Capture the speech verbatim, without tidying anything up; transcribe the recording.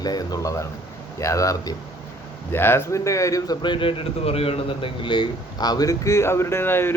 എന്നുള്ളതാണ് യാഥാർത്ഥ്യം. ജാസ്മിന്റെ കാര്യം സെപ്പറേറ്റ് ആയിട്ട് എടുത്ത് പറയുകയാണെന്നുണ്ടെങ്കിൽ അവർക്ക് അവരുടേതായ ഒരു.